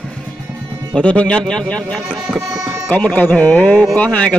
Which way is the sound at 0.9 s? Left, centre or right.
Centre.